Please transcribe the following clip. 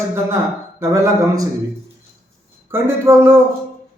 ನಾವೆಲ್ಲ ಗಮನಿಸಿದ್ವಿ. ಖಂಡಿತವಾಗ್ಲೂ.